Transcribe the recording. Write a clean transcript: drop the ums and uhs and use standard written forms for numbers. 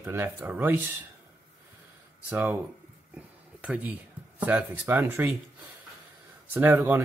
Left or right. So pretty self-explanatory. So now they're going to